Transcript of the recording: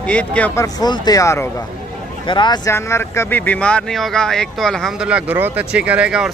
ईद के ऊपर फुल तैयार होगा। क्रास जानवर कभी बीमार नहीं होगा। एक तो अल्हम्दुलिल्लाह ग्रोथ अच्छी करेगा और।